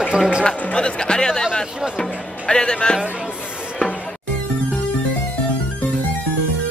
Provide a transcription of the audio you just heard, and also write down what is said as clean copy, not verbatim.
本当ですか。ありがとうございます。ありがとうございます。